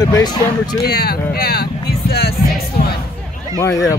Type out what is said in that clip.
The bass drummer too? Yeah, yeah. He's the sixth one. My